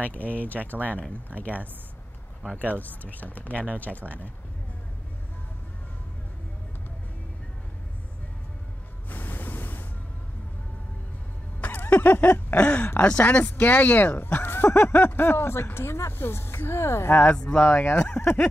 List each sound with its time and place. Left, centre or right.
0.0 s speech: left
2.5 s speech: left
9.1 s music: left
11.6 s a sound: left
13.2 s speech: left
17.2 s speech: left
17.7 s speech: left